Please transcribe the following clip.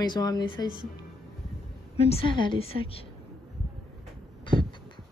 Ils ont ramené ça ici. Même ça, là, les sacs.